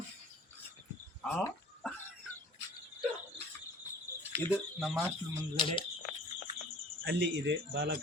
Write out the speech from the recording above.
ಇದು ನಮ್ಮ ಹಾಸ್ಟೆಲ್ ಮುಂದ್ಗಡೆ ಅಲ್ಲಿ ಇದೆ ಬಾಲಕ.